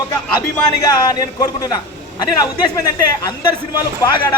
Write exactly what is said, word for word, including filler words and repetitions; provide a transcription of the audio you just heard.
ఒక అభిమానిగా నేను కోరుకుంటున్నా. అంటే నా ఉద్దేశం ఏంటంటే అందరి సినిమాలు బాగా.